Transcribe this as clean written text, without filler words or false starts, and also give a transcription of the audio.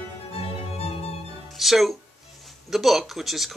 So, the book, which is